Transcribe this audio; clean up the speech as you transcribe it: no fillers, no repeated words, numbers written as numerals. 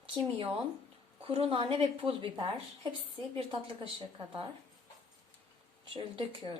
Kimyon, kuru nane ve pul biber. Hepsi bir tatlı kaşığı kadar. Şöyle döküyorum.